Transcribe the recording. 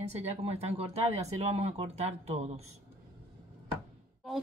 Fíjense ya cómo están cortados y así lo vamos a cortar todos.